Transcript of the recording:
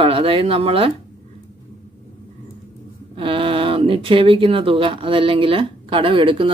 അതായത് നമ്മൾ നിക്ഷേപിക്കുന്ന തുക, അതല്ലെങ്കിൽ കടമെടുക്കുന്ന.